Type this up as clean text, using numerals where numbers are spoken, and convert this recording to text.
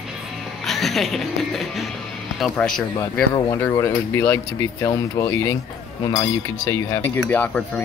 No pressure, but have you ever wondered what it would be like to be filmed while eating? Well, now you could say you have. I think it would be awkward for me.